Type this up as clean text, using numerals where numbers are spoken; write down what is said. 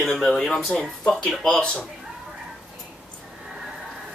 In the middle, you know what I'm saying? Fucking awesome.